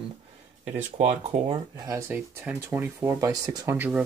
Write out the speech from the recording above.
It is quad core. It has a 1024 by 600